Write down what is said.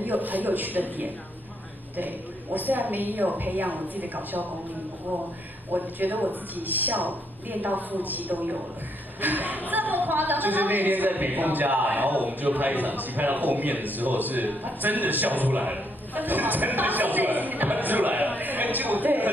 很有趣的点。对，我虽然没有培养我自己的搞笑功力，不过我觉得我自己笑练到腹肌都有了。这么夸张？就是那天在美凤家，然后我们就拍一场戏，拍到后面的时候是他真的笑出来了，真的笑出来了，出来了，哎，结果。